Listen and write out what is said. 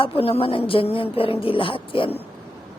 Hapon naman nandyan yan, pero hindi lahat yan.